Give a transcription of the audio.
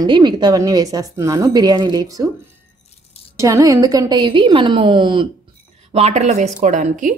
మిగతావన్నీ వేసేస్తున్నాను. బిర్యానీ లీవ్స్ ఉంచాను, ఎందుకంటే ఇవి మనము వాటర్లో వేసుకోవడానికి.